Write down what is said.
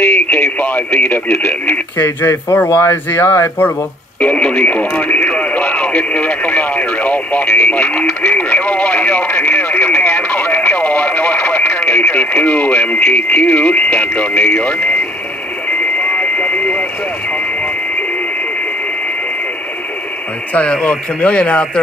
K5VWZ. KJ4YZI, portable. Victor Echo 9, Golf Oscar Mike. Kilowatt Delta 2, Japan, Quebec Kilowatt, Northwestern. KC2 MGQ, Central New York. I tell you, that little chameleon out there.